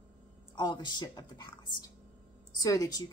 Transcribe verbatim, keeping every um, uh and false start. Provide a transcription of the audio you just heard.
all the shit of the past so that you